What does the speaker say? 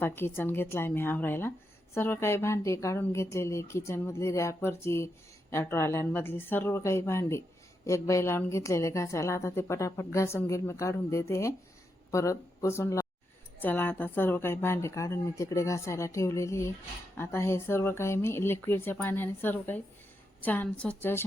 आता किचन घेतला आहे मी आवरायला. सर्व काही भांडी काढून घेतलेली किचनमधली, रॅकवरची, या ट्रॉल्यांमधली सर्व काही भांडी एक बाई लावून घेतलेले घासायला. आता ते पटापट घासून घेईल, मी काढून देते, परत पुसून. चला, आता सर्व काही भांडी काढून मी तिकडे घासायला ठेवलेली. आता हे सर्व काही मी लिक्विडच्या पाण्याने सर्व काही छान स्वच्छ असे.